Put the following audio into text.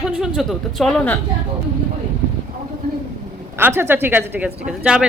এখন শুনছো তো? তো চলো না। আচ্ছা আচ্ছা, ঠিক আছে ঠিক আছে ঠিক আছে, যাবে।